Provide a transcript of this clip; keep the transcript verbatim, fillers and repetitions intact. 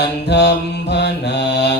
นทัมพนา